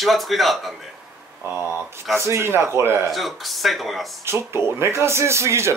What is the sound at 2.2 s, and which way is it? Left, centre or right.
Speech, right.